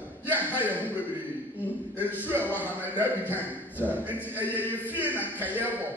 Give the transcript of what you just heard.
Yɛnha yɛn ho bebree. Nsuo a ɛwɔ ha no ɛda bi kan. Nti ɛyɛ yɛ fie na nka yɛbɔ.